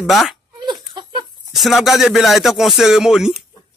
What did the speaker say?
Ba. Si n ap gade byen la, e tankou yon seremoni.